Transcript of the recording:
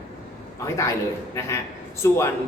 เอาให้ตายเลยนะฮะส่วน